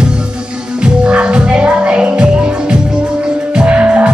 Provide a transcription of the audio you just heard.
Azucena Baby.